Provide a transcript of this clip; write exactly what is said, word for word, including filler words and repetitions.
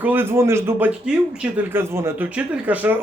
Коли дзвониш до батьків, вчителька дзвонить, то вчителька ще.